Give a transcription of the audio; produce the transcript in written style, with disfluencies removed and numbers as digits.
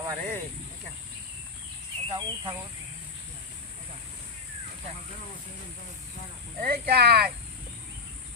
আরে এটা উঠাবো। এই কাই।